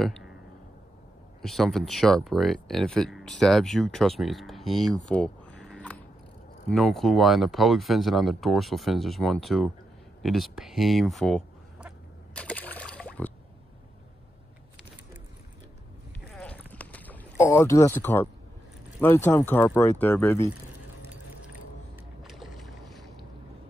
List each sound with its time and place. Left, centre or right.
1.4 s speech: centre
5.0 s a sound: centre
6.7 s speech: centre
12.4 s a sound: centre
16.7 s boat: centre
18.9 s speech: centre
22.2 s boat: centre